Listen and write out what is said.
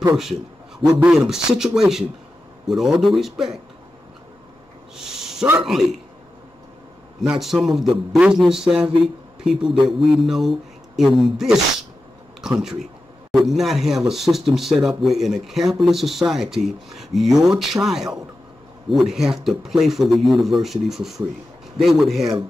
Person would be in a situation, with all due respect, certainly not some of the business savvy people that we know in this country, would not have a system set up where in a capitalist society, your child would have to play for the university for free. They would have